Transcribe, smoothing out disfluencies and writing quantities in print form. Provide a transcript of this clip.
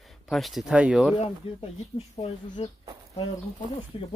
Почти tayyor. Bu ham где-то 70% уже tayyor bo'lib qolgan, ustiga.